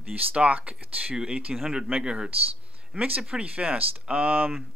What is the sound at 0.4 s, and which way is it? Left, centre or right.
Speech, right.